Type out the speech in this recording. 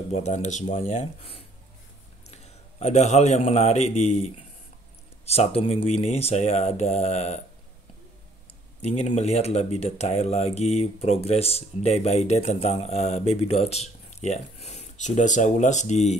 Buat Anda semuanya. Ada hal yang menarik di satu minggu ini, saya ada ingin melihat lebih detail lagi progres day by day tentang Baby Doge ya. Sudah saya ulas di